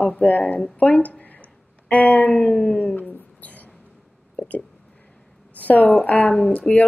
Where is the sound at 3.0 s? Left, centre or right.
Left.